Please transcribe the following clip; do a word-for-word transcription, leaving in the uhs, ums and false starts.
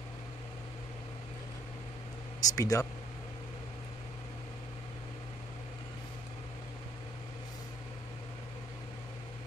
Speed up.